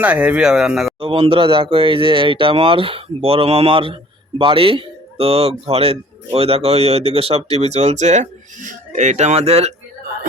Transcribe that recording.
না হেভি হবে রান্না। তো বন্ধুরা দেখো, এই যে এইটা আমার বড় মামার বাড়ি। তো ঘরে ওই দেখো, ওইদিকে সব টিভি চলছে। এইটা আমাদের।